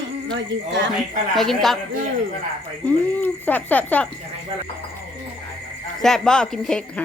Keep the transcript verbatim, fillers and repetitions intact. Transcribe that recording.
น้อยกินกับ ไปกินกับ อืมแซ่บแซ่บแซ่บแซ่บบ่กินเค้กฮะ